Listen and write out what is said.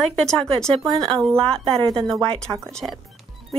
I like the chocolate chip one a lot better than the white chocolate chip. We